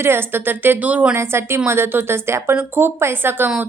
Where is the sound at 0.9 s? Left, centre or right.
Right.